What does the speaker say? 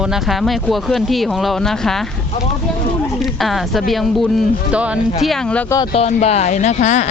นะคะแม่ครัวเคลื่อนที่ของเรานะคะ เสบียงบุญตอนเที่ยงแล้วก็ตอนบ่ายนะคะ